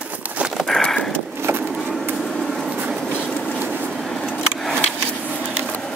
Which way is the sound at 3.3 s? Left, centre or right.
Centre.